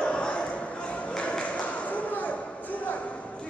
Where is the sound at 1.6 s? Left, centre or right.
Left.